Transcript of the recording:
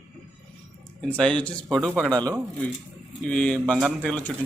దీని సైజ్ వచ్చేసి పొడుగు పగడాలు. ఇవి బంగారం తీగలు చుట్టి.